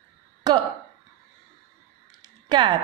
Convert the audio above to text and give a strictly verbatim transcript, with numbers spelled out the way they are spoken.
K. Cap.